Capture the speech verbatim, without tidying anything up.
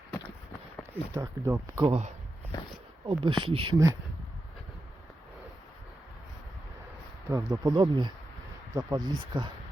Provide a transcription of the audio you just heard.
I tak dookoła obeszliśmy. Prawdopodobnie zapadliska.